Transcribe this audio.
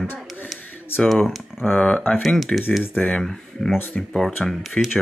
So I think this is the most important feature.